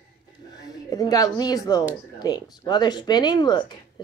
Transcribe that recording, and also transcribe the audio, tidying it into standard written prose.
And then got these little things. While they're spinning, look.